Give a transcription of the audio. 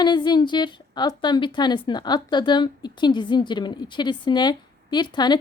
Zincir, alttan bir tanesini atladım. İkinci zincirimin içerisine bir tane.